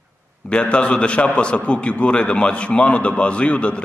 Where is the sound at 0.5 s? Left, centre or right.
Left.